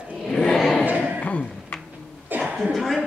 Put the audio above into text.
At the time.